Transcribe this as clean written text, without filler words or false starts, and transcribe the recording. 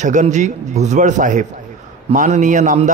छगनजी भुजबळ साहेब, माननीय नामदार.